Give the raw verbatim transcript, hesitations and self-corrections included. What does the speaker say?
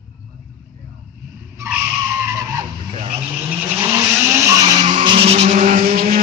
Try to push the car up a little bit.